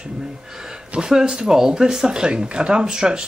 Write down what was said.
But first of all, this I think, I damn stretched.